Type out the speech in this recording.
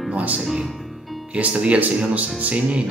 no hace bien. Que este día el Señor nos enseñe y